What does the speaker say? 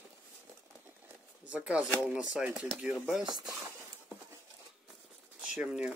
Заказывал на сайте GearBest. Чем мне